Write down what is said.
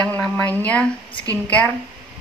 Yang namanya skincare.